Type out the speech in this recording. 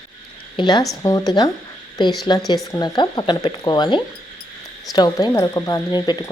ఇలా స్మూత్గా పేస్ట్లా చేసుకున్నాక పక్కన పెట్టుకోవాలి. స్టవ్ పై మరొక బాందిని పెట్టుకొని.